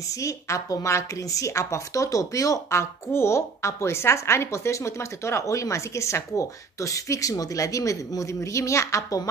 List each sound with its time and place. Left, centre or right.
0.1 s speech: left